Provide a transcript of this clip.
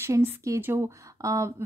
के जो।